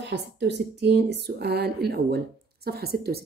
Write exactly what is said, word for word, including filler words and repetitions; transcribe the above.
ستة وستين السؤال الأول، صفحة ستة وستين.